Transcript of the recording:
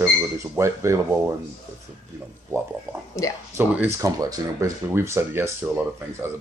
Everybody's available and blah blah blah. Yeah. So it's complex. Basically we've said yes to a lot of things as a